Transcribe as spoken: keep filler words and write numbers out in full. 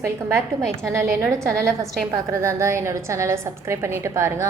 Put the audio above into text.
Welcome back to my channel. என்னோட சேனலை first time பார்க்குறதா இருந்தால் என்னோட சேனலை சப்ஸ்கிரைப் பண்ணிவிட்டு பாருங்கள்.